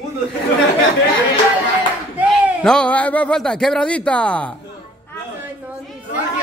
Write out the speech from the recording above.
No, va falta, quebradita.